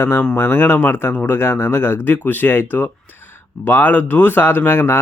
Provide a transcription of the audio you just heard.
ಮನಗಣ ಮಾಡ್ತಾನೆ ಹುಡುಗ. ನನಗೆ ಅಗದಿ ಖುಷಿ ಆಯಿತು. ಭಾಳ ದಿವ್ಸ ಆದ್ಮ್ಯಾಗ.